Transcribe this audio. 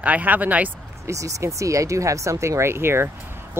I have a nice, as you can see, I do have something right here.